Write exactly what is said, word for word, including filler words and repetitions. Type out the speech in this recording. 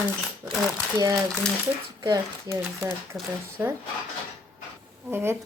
Piyazımızı çıkartıyoruz arkadaşlar. Evet.